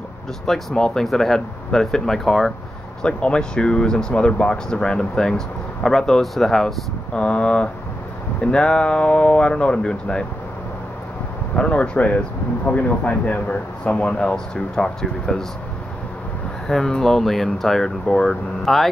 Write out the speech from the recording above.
Just like small things that I had that I fit in my car. Just like all my shoes and some other boxes of random things. I brought those to the house. And now I don't know what I'm doing tonight. I don't know where Trey is. I'm probably gonna go find him or someone else to talk to because I'm lonely and tired and bored. And I